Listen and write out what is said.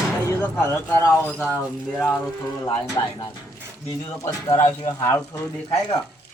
એ તો કલર કરાવો છે મેરા થોડો લાઈન બાયના, બીજું તો પછી કરાવશે, હારું થોડું દેખાય કે.